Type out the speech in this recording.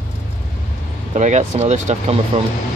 But I got some other stuff coming from